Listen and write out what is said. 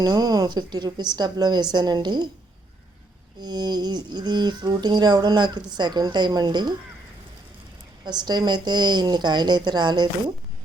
నేను 50 రూపీస్ టబ్లో వేసానండి. ఇది ఫ్రూటింగ్ రావడం నాకు ఇది సెకండ్ టైం అండి. ఫస్ట్ టైం అయితే ఇన్ని కాయలు అయితే రాలేదు.